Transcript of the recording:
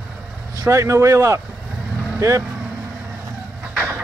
Straighten the wheel up. Yep.